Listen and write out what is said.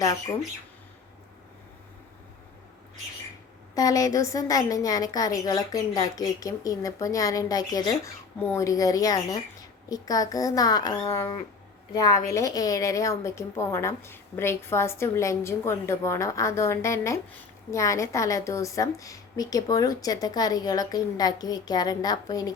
ഉണ്ടാക്കും. തലേദിവസം തന്നെ ഞാൻ കറികളൊക്കെ ഉണ്ടാക്കി വയ്ക്കും. ഇന്നിപ്പോൾ ഞാൻ ഉണ്ടാക്കിയത് മോരുകറിയാണ്. ഇക്കാക്ക് രാവിലെ 7:30 ആകുമ്പോഴേക്കും പോകണം. ബ്രേക്ക്ഫാസ്റ്റും ലഞ്ചും കൊണ്ടുപോകണം. അതുകൊണ്ട് തന്നെ ഞാൻ തലേദിവസം മിക്കപ്പോഴും ഉച്ചത്തെ കറികളൊക്കെ ഉണ്ടാക്കി വെക്കാറുണ്ട്. അപ്പോൾ എനിക്ക്.